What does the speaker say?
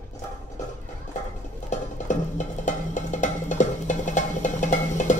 (no speech)